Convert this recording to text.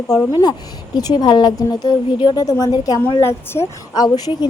গরমে না কিছুই ভালো লাগছে না। তো ভিডিওটা তোমাদের কেমন লাগছে অবশ্যই।